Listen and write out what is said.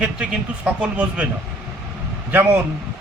ক্ষেত্রে কিন্তু সকল বসবে না। যেমন